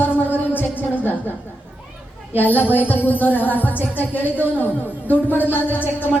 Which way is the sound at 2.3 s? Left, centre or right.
Left.